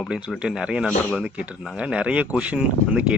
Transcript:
அப்படின்னு சொல்லிட்டு நிறைய நண்பர்கள் வந்து கேட்டிருந்தாங்க. நிறைய கொஷின் வந்து.